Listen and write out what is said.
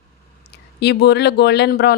ఈ బూరెలు golden brown.